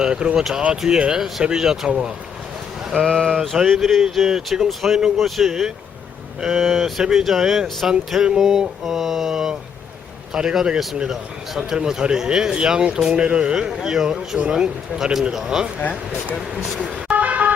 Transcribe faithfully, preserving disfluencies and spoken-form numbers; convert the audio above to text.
그리고 저 뒤에 세비자 타워. 어, 저희들이 이제 지금 서 있는 곳이 에, 세비자의 산텔모 어, 다리가 되겠습니다. 산텔모 다리, 양 동네를 이어주는 다리입니다.